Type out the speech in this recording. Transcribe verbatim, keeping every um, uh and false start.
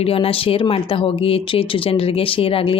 ವಿಡಿಯೋನ ಶೇರ್ ಮಾಡ್ತಾ ಹೋಗಿ, ಹೆಚ್ಚು ಹೆಚ್ಚು ಜನರಿಗೆ ಶೇರ್ ಆಗಲಿ.